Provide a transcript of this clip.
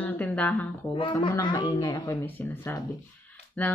Tindahan ko, wag ka munang maingay, ako may sinasabi.